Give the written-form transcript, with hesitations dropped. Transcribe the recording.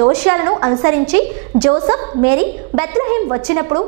జోష్యాలను అనుసరించి Joseph, Mary Bethlehem వచ్చినప్పుడు.